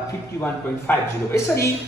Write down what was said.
51.50। यसरी।